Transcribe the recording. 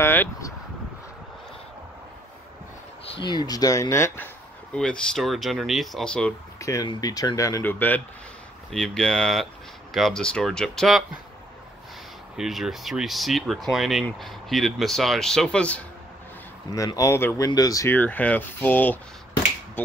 Huge dinette with storage underneath, also can be turned down into a bed. You've got gobs of storage up top. Here's your 3-seat reclining heated massage sofas. And then all their windows here have full